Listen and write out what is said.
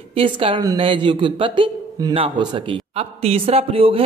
इस कारण नए जीव की उत्पत्ति ना हो सकी। अब तीसरा प्रयोग है।